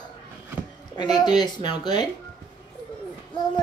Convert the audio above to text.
Do they smell good? Mama.